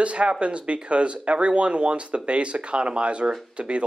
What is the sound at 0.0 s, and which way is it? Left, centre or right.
Speech, right.